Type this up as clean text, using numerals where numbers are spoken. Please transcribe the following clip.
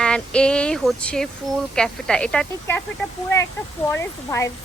And এই হচ্ছে ফুল ক্যাফেটা। এই ক্যাফেটা পুরো একটা ফরেস্ট ভাইবস।